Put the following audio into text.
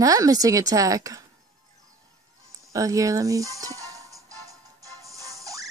Not missing attack. Oh, here, let me...